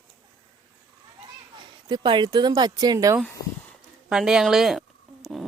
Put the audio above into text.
ഇത് പഴുത്തതും പച്ചയുണ്ടാവും. പണ്ട് ഞങ്ങൾ.